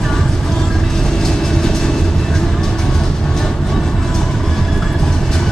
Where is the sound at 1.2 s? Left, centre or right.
Centre.